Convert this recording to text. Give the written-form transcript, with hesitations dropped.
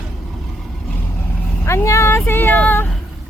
안녕하세요.